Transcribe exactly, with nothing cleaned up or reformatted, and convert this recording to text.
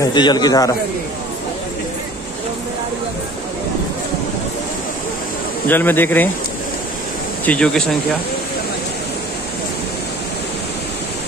जल की धारा। जल में देख रहे हैं चीजों की संख्या।